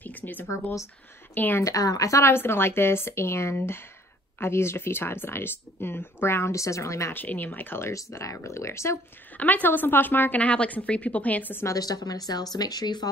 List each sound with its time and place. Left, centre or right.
0.0 s speech: left
1.6 s speech: left
2.2 s a woman's voice: left
7.1 s a woman's voice: left
8.2 s speech: left
9.4 s a woman's voice: left
10.4 s a woman's voice: left
11.6 s speech: left